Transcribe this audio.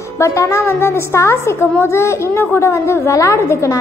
But ஆனால் வந்து அந்த ஸ்டார்ஸ் இருக்கும் போது இன்னும் கூட வந்து விளாடுறதுக்கு.